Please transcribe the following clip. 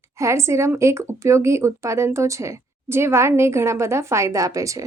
Hair serum એક ઉપયોગી ઉત્પાદન તો છે, જે વાળને ઘણા બધા ફાયદા આપે છે.